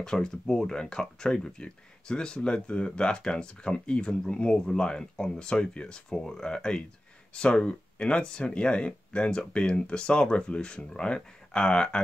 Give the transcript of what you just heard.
Close the border and cut trade with you. So this led the Afghans to become even more reliant on the Soviets for aid. So in 1978, there ends up being the Saur Revolution, right? And